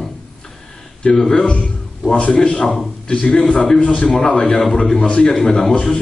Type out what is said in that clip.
Και βεβαίως ο ασθενής από τη στιγμή που θα μπει μέσα στη μονάδα για να προετοιμαστεί για τη μεταμόσχευση,